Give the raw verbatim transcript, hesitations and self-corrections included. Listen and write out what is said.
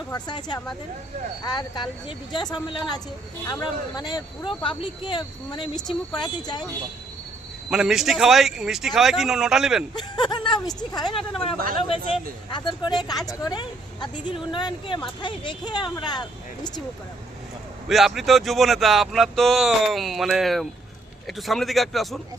ভরসা আছে আমাদের। আর কাল যে বিজয় সম্মেলন আছে, আমরা মানে পুরো পাবলিককে মানে মিষ্টিমুখ করাতে চাই। মানে মিষ্টি খাওয়াই মিষ্টি খাওয়াই কি ন- নোটা নেবেন? না, মিষ্টি খাবে না, মানে ভালোবেসে আদর করে কাজ করে আর দিদির উন্নয়নকে মাথায় রেখে আমরা মিষ্টিমুখ করাবো। ওই আপনি তো যুব নেতা, আপনার তো উম, মানে একটু সামনের দিকে একটু আসুন।